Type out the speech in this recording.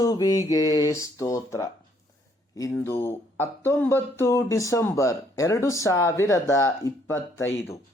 ಯೇಸುವಿಗೆ ಸ್ತೋತ್ರ. ಇಂದು 19 ಡಿಸೆಂಬರ್ 2025.